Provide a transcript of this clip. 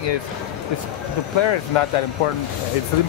Is the player is not that important. It's